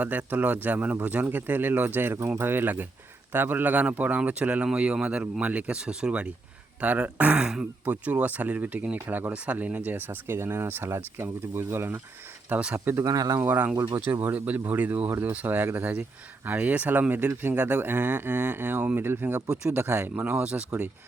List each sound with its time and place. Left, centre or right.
0.0 s speech: right
7.4 s speech: centre
7.9 s speech: right
12.5 s speech: right
13.1 s speech: right
13.4 s speech: right
20.3 s speech: centre